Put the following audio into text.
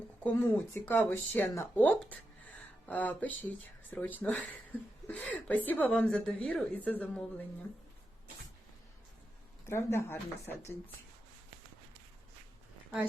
Кому цікаво ще на опт, пишіть срочно. Спасибо вам за довіру і за замовлення. Правда, гарні саджанці. А